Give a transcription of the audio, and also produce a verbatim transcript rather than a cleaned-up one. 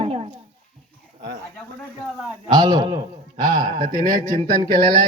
Hello. हा, तर तिने चिंतन केलेलं आहे.